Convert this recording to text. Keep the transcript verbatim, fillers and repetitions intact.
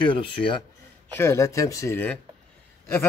Suya. Şöyle temsili. Efendim.